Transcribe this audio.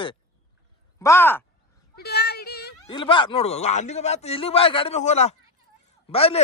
ಬಾ ಇಲ್ಲಿ ಬಾ ನೋಡು, ಅಲ್ಲಿಗೆ ಬಾ, ಇಲ್ಲಿಗೆ ಬಾ, ಗಾಡಿ ಮ್ಯಾಗ ಹೋಲ ಬಾ ಇಲ್ಲಿ.